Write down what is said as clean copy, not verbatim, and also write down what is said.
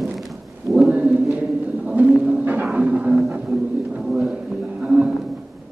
وقلنا إن كان القانون 145 سنة 2006 هو اللي حمل.